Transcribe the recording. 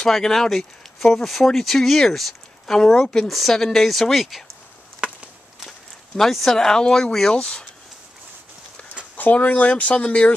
Volkswagen Audi for over 42 years, and we're open 7 days a week. Nice set of alloy wheels, cornering lamps on the mirrors.